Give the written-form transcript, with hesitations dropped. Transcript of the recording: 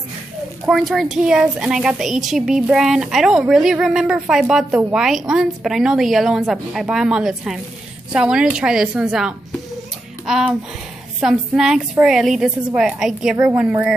Corn tortillas, and I got the HEB brand. I don't really remember if I bought the white ones, but I know the yellow ones, I buy them all the time. So I wanted to try this ones out. Some snacks for Ellie. This is what I give her when we're